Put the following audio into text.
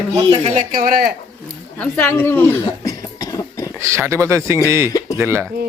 খালি একেবারে। আমি চাংনি। ষাটে বলতে চিংড়ি জেলা।